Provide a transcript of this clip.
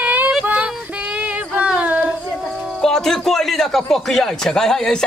देवा। कथी कोइली जका कोकियाइ छै गाय है। ऐसे।